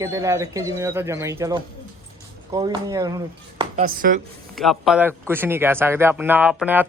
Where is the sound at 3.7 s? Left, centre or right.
Right.